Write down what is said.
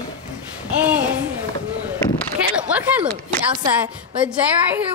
And Caleb, what Caleb? He outside. But Jay right here.